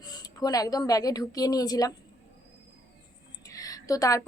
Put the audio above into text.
Phone একদম ব্যাগে ঢুকিয়ে নিয়েছিলাম। তো তারপর।